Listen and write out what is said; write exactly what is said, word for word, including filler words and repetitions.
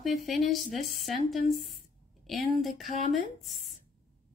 Me finish this sentence in the comments.